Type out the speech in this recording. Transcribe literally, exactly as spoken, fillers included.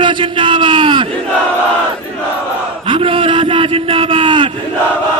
जिन्दाबाद, हाम्रो राजा जिन्दाबाद।